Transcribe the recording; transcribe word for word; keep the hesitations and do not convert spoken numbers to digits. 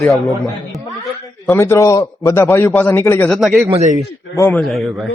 આ બ્લોગમાં. તો મિત્રો, બધા ભાઈઓ પાછા નીકળી ગયા. જતના કેવી મજા આવી? બહુ મજા આવી ભાઈ.